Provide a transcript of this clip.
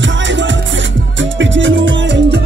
High notes,